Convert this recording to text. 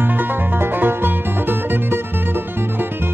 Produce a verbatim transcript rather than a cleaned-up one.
(no speech)